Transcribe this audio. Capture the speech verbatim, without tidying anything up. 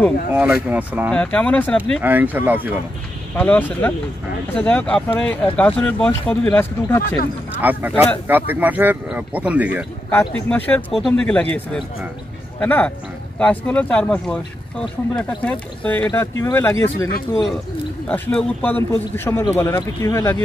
ওয়ালাইকুম আসসালাম। হ্যাঁ, কেমন আছেন আপনি? হ্যাঁ, ইনশাআল্লাহ আছি ভালো। ভালো আছেন না? আচ্ছা, যাই হোক, আপনার এই গাজরের বয়স কতদিন আজকে তো উঠাচ্ছেন? কার্তিক মাসের প্রথম দিকে। কার্তিক মাসের প্রথম দিকে লাগিয়েছিলেন, হ্যাঁ, তাই না? তো আজকে হলো চার মাস বয়স। তো সুন্দর একটা ক্ষেত। তো এটা কিভাবে লাগিয়েছিলেন একটু আসলে উৎপাদন প্রযুক্তি সম্পর্কে বলেন, আপনি কিভাবে লাগিয়ে।